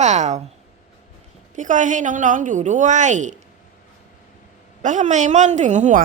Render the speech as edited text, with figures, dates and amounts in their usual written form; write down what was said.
ล่า พี่ก้อยให้น้องๆอยู่ด้วย แล้วทำไมม่อนถึงห่วง